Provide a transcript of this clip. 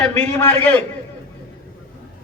मिरी मार्गे.